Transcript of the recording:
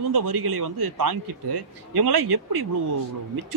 வரிகளை வந்து தாங்கிட்டு இவங்கெல்லாம் எப்படி இவ்வளோ மெச்சூர்.